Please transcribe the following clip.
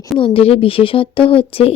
মন্দিরের বিশেষত্ব হচ্ছে।